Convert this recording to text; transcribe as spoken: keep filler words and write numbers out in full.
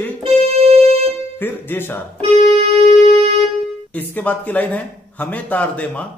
फिर G sharp. इसके बाद की लाइन है हमें तार दे मां।